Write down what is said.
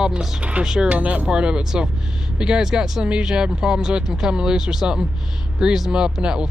Problems for sure on that part of it. So if you guys got some of these you're having problems with them coming loose or something, grease them up and that will